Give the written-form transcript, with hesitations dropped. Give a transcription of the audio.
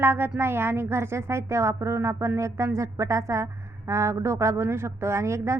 लागत नाही आणि घरचे साहित्य वापरून आपण एकदम झटपट असा ढोकळा बनवू शकतो आणि एकदम.